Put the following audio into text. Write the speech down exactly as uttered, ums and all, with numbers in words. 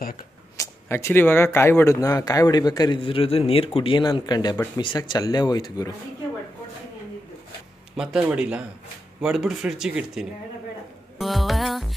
ಸಾಕು. ಆ್ಯಕ್ಚುಲಿ ಇವಾಗ ಕಾಯಿ ಹೊಡೆದ್ನಾ, ಕಾಯಿ ಹೊಡಿಬೇಕಾದ್ರೆ ಇದ್ರದ್ದು ನೀರು ಕುಡಿಯೋಣ ಅನ್ಕಂಡೆ, ಬಟ್ ಮಿಸ್ಸಾಗಿ ಚಲ್ಲೇ ಹೋಯ್ತು ಗುರು. ಮತ್ತೆ ಹೊಡಿಲ್ಲ, ಹೊಡೆದ್ಬಿಟ್ಟು ಫ್ರಿಡ್ಜಿಗೆ ಇಡ್ತೀನಿ. Well, well.